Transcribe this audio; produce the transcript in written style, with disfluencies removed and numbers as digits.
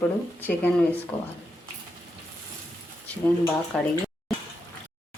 ఇప్పుడు చికెన్ వేసుకోవాలి. చికెన్ బాగా కడిగి.